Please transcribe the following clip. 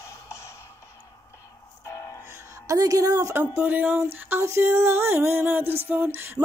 I take it off and put it on. I feel alive and I just sport.